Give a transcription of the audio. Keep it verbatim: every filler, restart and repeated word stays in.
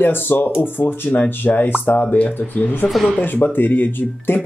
Olha só, o Fortnite já está aberto aqui. A gente vai fazer o teste de bateria, de temperatura.